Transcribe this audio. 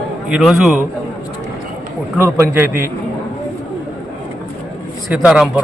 ఈరోజు ఉట్లూరు పంచాయతీ సీతారాంపురం.